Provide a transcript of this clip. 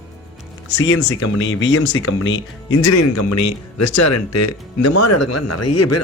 CNC company, VMC company, engineering company, restaurant, இந்த மாதிரி இடங்கள்லாம் நிறைய பேர்.